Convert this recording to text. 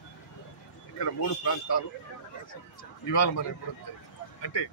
ఇక్కడ మూడు ప్రాంతాలు ఇవాళ మనం ఇవ్వడం జరిగింది. అంటే.